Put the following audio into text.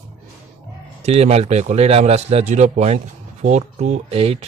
3ରେ multiply କଲେ ଏଇଟା ଆମର ଆସିଲା 0.428।